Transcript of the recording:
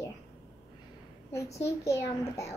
They can't get on the bell.